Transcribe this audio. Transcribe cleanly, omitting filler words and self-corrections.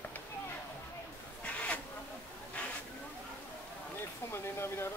Nee, fummeln den da wieder.